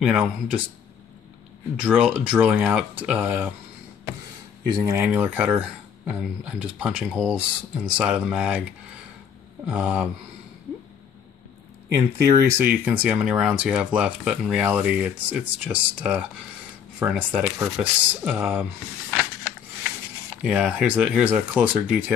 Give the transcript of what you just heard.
You know, just drilling out using an annular cutter and just punching holes in the side of the mag. In theory, so you can see how many rounds you have left, but in reality, it's just for an aesthetic purpose. Yeah, here's a closer detail.